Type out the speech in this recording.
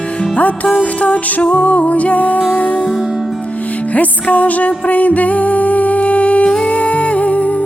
А той, хто чує, хай скаже: прийди.